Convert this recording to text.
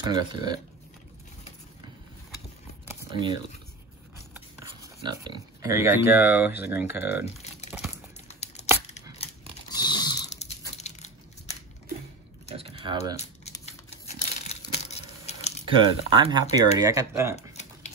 I'm gonna go through it. I need nothing. Here you guys go. Here's the green code. You guys can have it. 'Cause I'm happy already. I got that.